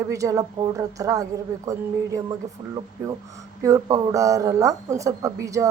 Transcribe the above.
ಬೀಜ ಎಲ್ಲ ಪೌಡ್ರ್ ಥರ ಆಗಿರಬೇಕು. ಒಂದು ಮೀಡಿಯಮ್ಮಾಗಿ ಫುಲ್ಲು ಪ್ಯೂರ್ ಪೌಡರೆಲ್ಲ ಒಂದು ಸ್ವಲ್ಪ ಬೀಜ.